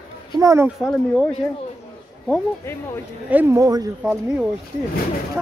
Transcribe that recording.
Como é o nome que fala? Miojo, é? Como? Emoji. Emoji, eu falo miojo, filho.